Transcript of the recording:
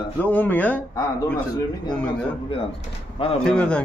Bular 10 ming, ha? Ha, donasi 10 ming, 10 ming, arzon qilib beramiz. Mana bular. Temirdan.